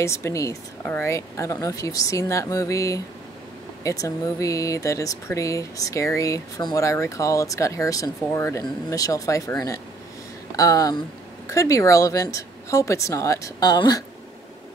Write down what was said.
Beneath, alright? I don't know if you've seen that movie. It's a movie that is pretty scary from what I recall. It's got Harrison Ford and Michelle Pfeiffer in it. Could be relevant. Hope it's not.